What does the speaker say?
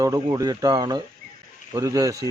കൂടിയിട്ടാണ് ഒരു JCB.